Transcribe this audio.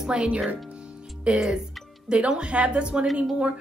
Lanyard is, they don't have this one anymore.